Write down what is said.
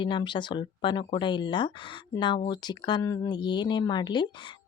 ಅಂಶ ಸ್ವಲ್ಪನೂ ಕೂಡ ಇಲ್ಲ. ನಾವು ಚಿಕನ್ ಏನೇ ಮಾಡಲಿ.